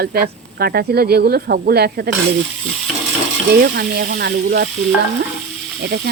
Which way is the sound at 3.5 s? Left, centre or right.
Right.